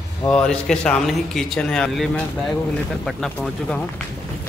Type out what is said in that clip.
और इसके सामने ही किचन है। अगली मैं बैग वैग लेकर पटना पहुंच चुका हूं।